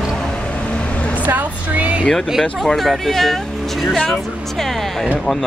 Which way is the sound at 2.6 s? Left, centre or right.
Centre.